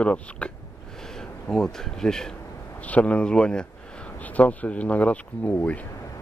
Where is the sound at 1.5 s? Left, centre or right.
Centre.